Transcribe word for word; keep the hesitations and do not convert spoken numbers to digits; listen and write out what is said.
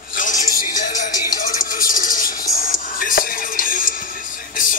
Don't you see that I need all the prescriptions? This ain't no living. It's